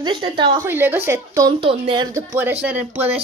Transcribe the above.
Este trabajo y luego ese tonto nerd puede ser.